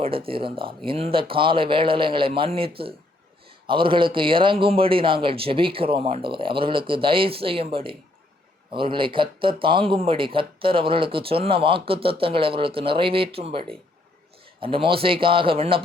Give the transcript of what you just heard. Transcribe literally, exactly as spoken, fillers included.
படுத்தி இருந்தால் இந்த கால வேளையில எங்களை மன்னித்து அவர்களுக்கு இறங்கும்படி நாங்கள் ஜெபிக்கிறோம் ஆண்டவரே. அவர்களுக்கு தயவு செய்யும்படி, அவர்களை கர்த்தர் தாங்கும்படி, கர்த்தர் அவர்களுக்கு சொன்ன வாக்குத்தத்தங்களை அவர்களுக்கு நிறைவேற்றும்படி, அன்று மோசேக்காக விண்ணப்ப.